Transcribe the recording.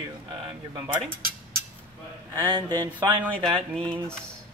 You're bombarding. And then finally that means